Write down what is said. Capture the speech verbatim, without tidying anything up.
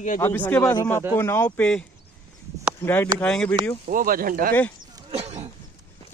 अब इसके बाद हम आपको नाव पे डायरेक्ट दिखाएंगे वीडियो। वो झंडा। ओके।